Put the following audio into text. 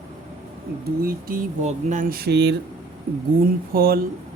দুইটি ভগ্নাংশের গুণফল।